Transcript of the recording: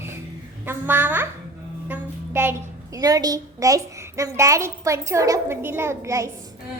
ನಮ್ಮ ಮಾವ, ನಮ್ಮ ಡ್ಯಾಡಿ. ನೋಡಿ ಗೈಸ್, ನಮ್ಮ ಡ್ಯಾಡಿಗೆ ಪಂಚ ಹೊಡ್ಯಕ್ ಬಂದಿಲ್ಲ ಗೈಸ್.